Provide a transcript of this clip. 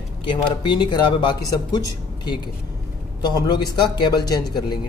कि हमारा पिन ही ख़राब है, बाकी सब कुछ ठीक है। तो हम लोग इसका केबल चेंज कर लेंगे।